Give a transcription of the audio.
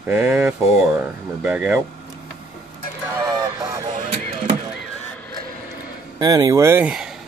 And 4. We're back out. Anyway,